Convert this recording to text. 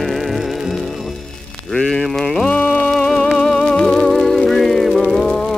Dream along, dream along.